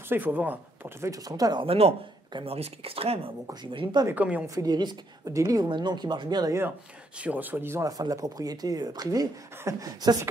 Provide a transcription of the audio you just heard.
Pour ça, il faut avoir un portefeuille sur ce compte. Alors maintenant, il y a quand même un risque extrême, hein, bon, que je n'imagine pas, mais comme on fait des risques, des livres maintenant qui marchent bien d'ailleurs, sur soi-disant la fin de la propriété privée, ça c'est